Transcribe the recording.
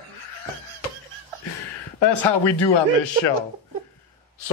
That's how we do on this show.